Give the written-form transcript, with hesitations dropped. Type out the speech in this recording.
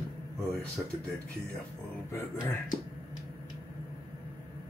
Well, I set the dead key up a little bit there.